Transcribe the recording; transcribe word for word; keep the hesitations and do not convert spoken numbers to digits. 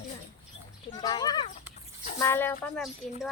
กินได้ มาแล้วป้าแหม่มกินด้วย